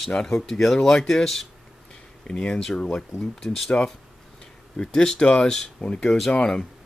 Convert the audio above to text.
It's not hooked together like this, and the ends are like looped and stuff. What this does when it goes on them,